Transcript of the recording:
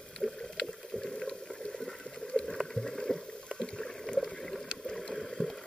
(no speech)